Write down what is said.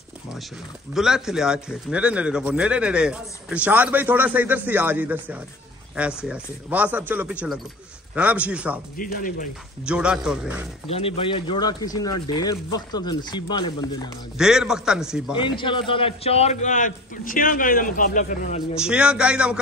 माशाल्लाह। अब्दुल्ला, ਇੱਥੇ ਲਿਆ, ਇੱਥੇ ਨੇੜੇ ਨੇੜੇ ਰਵੋ, ਨੇੜੇ ਨੇੜੇ। इरशाद भाई, थोड़ा सा इधर से आ जाइए, इधर से आ जाइए, ऐसे ऐसे। वाह साहब, चलो पीछे लगो। राणा बशीर साहब। जी जानी भाई। जोड़ा ਟੁਰ ਰਿਹਾ। जानी भाई, ये जोड़ा किसी ना ढेर बख्त ते नसीबां वाले बंदे लेना। ढेर बख्ता नसीबां। इंशाअल्लाह ताला चार छह गाय का मुकाबला करने वाली। ਛੇਆਂ ਗਾਈ ਦਾ।